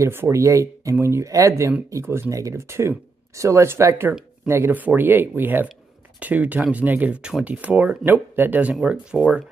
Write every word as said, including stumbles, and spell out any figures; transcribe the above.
Negative forty-eight, and when you add them, equals negative two. So let's factor negative forty-eight. We have two times negative twenty-four. Nope, that doesn't work. four.